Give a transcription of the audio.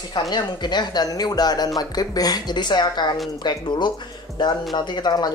Ikannya mungkin ya, dan ini udah dan maghrib ya, jadi saya akan break dulu dan nanti kita akan lanjut.